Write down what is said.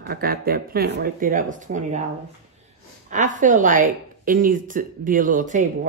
I got that plant right there. That was $20. I feel like it needs to be a little table.